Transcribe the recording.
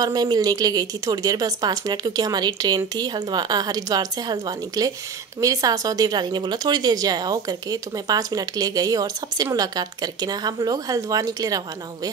और मैं मिलने के लिए गई थी थोड़ी देर, बस 5 मिनट, क्योंकि हमारी ट्रेन थी हरिद्वार से हल्द्वानी के लिए। तो मेरी सास और देवरानी ने बोला थोड़ी देर जाए आओ करके, तो मैं 5 मिनट के लिए गई और सबसे मुलाकात करके ना हम लोग हल्द्वानी के लिए रवाना हुए।